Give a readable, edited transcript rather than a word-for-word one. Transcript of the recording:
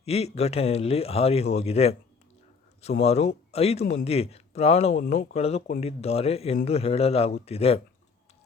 ಈ ಘಟನೆಯಲ್ಲಿ ಹಾರಿಹೋಗಿದೆ. ಸುಮಾರು 5 ಮಂದಿ ಪ್ರಾಣವನ್ನು ಕಳೆದುಕೊಂಡಿದ್ದಾರೆ ಎಂದು ಹೇಳಲಾಗುತ್ತಿದೆ.